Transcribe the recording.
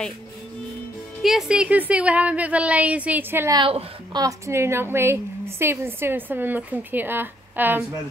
Yeah, so you can see we're having a bit of a lazy, chill out afternoon, aren't we? Stephen's doing something on the computer.